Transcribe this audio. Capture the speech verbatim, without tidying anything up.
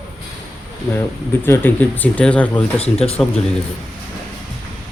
ভিতরে ট্যাঙ্কির সিনটেক্স আসলো, এটা সিনটেক্স সব জ্বলে গেছে।